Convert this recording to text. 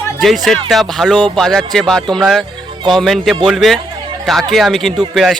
যেই সেটটা ভালো বাজাচ্ছে বা তোমরা কমেন্টে বলবে, তাকে আমি কিন্তু প্রাইজ।